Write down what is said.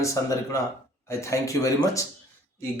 అందరికి కూడా I thank you very much. ఈ.